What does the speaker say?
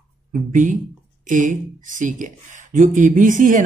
BAC के। जो ABC है।